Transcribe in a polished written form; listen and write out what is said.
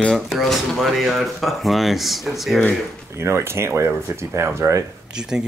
Throw some money on Nice. Ethereum. You know it can't weigh over 50 pounds, right? Did you think